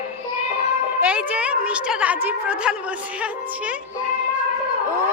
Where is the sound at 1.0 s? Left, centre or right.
Centre.